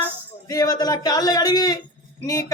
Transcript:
దేవతల కాళ్ళు కడిగి నీ.